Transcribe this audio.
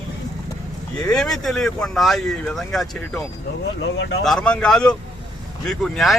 ఏమీ తెలియకుండా ఈ విధంగా చేయటం ధర్మం కాదు. మీకు న్యాయం.